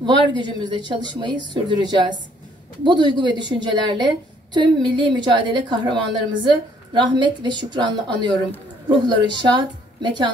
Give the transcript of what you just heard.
Var gücümüzle çalışmayı sürdüreceğiz. Bu duygu ve düşüncelerle tüm milli mücadele kahramanlarımızı rahmet ve şükranla anıyorum. Ruhları şad, mekan.